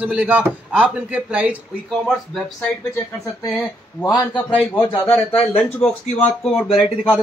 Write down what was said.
मिलेगा। आप इनके price e commerce website पे चेक कर सकते हैं, वहां इनका प्राइस बहुत ज्यादा रहता है। लंच बॉक्स की बात को और वैरायटी दिखा।